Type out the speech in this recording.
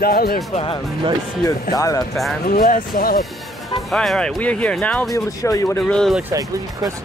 Dollar fam. Nice your dollar fam. Bless up. All right, we are here. Now I'll be able to show you what it really looks like. Look at Chris.